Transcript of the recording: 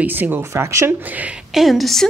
A single fraction. And since